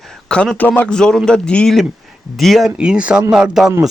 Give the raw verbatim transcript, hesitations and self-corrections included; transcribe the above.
Kanıtlamak zorunda değilim diyen insanlardan mısın?